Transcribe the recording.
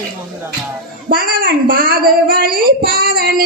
பகவன் பாகுபலி பாத.